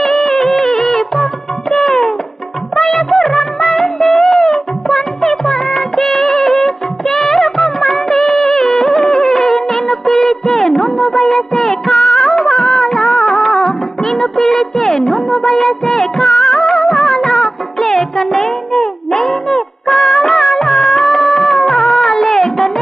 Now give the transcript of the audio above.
పొంగే వయసు రమ్మంది, పొంచి పొంచి చేరుకోమంది. నిన్ను పిలిచే నున్ను వయసే కావాలా, నిన్ను పిలిచే నున్ను వయసే కావాలా, లేక నేనే నేనే కావాలా, లేక.